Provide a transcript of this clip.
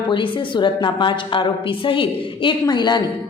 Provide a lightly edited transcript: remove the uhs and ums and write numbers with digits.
પોલીસે સુરતના પાંચ આરોપી સહિત એક મહિલાની.